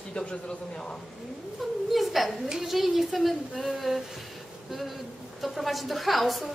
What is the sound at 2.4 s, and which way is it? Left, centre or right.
A woman's voice, centre.